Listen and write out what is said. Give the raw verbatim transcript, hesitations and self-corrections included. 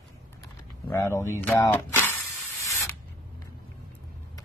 Rattle these out.